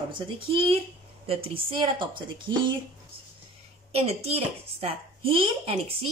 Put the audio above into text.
Zet ik hier. De Triceratops zet ik hier. En de T-Rex staat hier. En ik zie.